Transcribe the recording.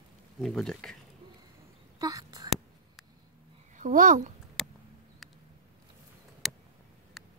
אני בודק. תחת. וואו.